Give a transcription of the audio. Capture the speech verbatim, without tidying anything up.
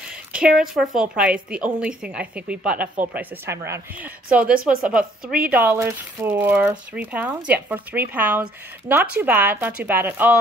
Carrots were full price. The only thing I think we bought at full price this time around. So this was about three dollars for three pounds. Yeah, for three pounds. Not too bad. Not too bad at all.